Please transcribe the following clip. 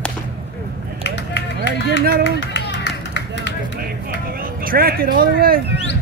All right, you get another one. Track it all the way.